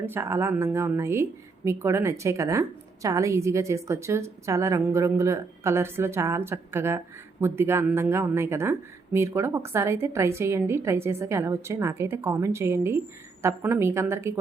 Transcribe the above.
చాలా అందంగా ఉన్నాయి. మీకు కూడా నచ్చాయి కదా. చాలా ఈజీగా చేసుకోవచ్చు. చాలా రంగురంగుల కలర్స్లో చాలా చక్కగా ముద్దుగా అందంగా ఉన్నాయి కదా. మీరు కూడా ఒకసారి అయితే ట్రై చేయండి. ట్రై చేశాక ఎలా వచ్చాయి నాకైతే కామెంట్ చేయండి. తప్పకుండా మీకు అందరికీ.